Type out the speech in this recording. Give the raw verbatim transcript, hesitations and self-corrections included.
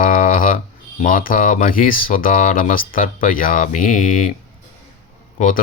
மாதாமகி ஸ்வதா நமஸ்தர்ப்பயாமி.